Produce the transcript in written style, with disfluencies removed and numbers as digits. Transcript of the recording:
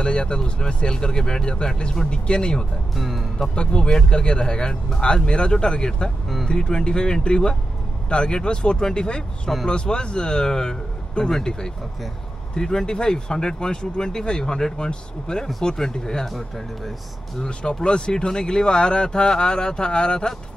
चले जाता है, दूसरे में सेल करके बैठ जाता है, एटलीस्ट वो डिके नहीं होता है, तब तक वो वेट करके रहेगा। आज मेरा जो टारगेट था 325 एंट्री हुआ, target was 425, stop loss was 225। 325, 100 points 225, 100 points ऊपर है 425। हाँ। 425। Stop loss hit होने के लिए वो आ रहा था, आ रहा था, आ रहा था।